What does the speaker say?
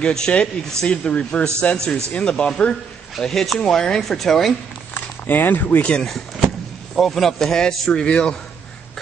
Good shape. You can see the reverse sensors in the bumper, a hitch and wiring for towing, and we can open up the hatch to reveal.